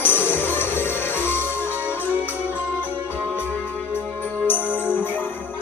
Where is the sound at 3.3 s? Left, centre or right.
Left.